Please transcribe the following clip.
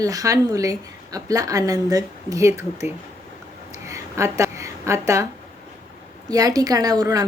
लहान मुले आपला आनंद घेत होते. आता या ठिकाणावरून.